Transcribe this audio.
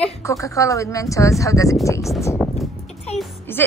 Coca-Cola with Mentos, how does it taste? It tastes. Is it